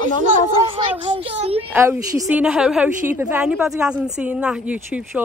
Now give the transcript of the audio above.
Oh, she's seen a ho-ho sheep. If anybody hasn't seen that YouTube short,